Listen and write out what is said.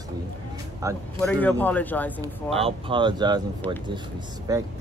What are you apologizing for? I'm apologizing for disrespect.